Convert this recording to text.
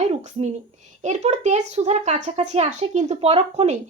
রুক্মিণী। এরপর তেজ সুধার কাছাকাছি আসে, কিন্তু পরক্ষণেই।